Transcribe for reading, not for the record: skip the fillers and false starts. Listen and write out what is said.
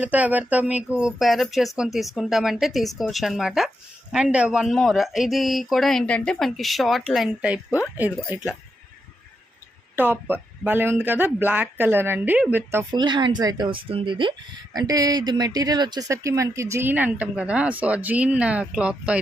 ఎవరితో మీకు పేరప్ చేసుకొని తీసుకుంటామంటే తీసుకోవచ్చు అనమాట. And one more, ఇది కూడా ఏంటంటే మనకి short line type. ఇదిగో ఇట్లా టాప్ భలే ఉంది కదా, బ్లాక్ కలర్ అండి, with full hands అయితే వస్తుంది ఇది. అంటే ఇది మెటీరియల్ వచ్చేసరికి మనకి జీన్ అంటాం కదా, సో ఆ జీన్ క్లాత్తో.